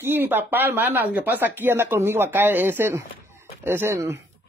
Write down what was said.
Aquí mi papá, hermana, mi papá está aquí, anda conmigo acá, es en.